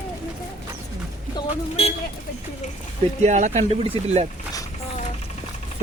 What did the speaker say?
തോന്നുമ്പോഴല്ലേ പറ്റുള്ളൂ. പറ്റിയ ആളെ കണ്ടുപിടിച്ചിട്ടില്ല.